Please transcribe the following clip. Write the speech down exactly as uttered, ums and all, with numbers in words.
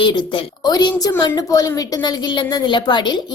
വിലയിരുത്തൽ. ഒരിഞ്ച് മണ്ണ് പോലും വിട്ടു നൽകില്ലെന്ന നിലപാടിൽ.